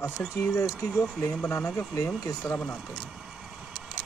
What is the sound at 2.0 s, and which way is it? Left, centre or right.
Speech, left.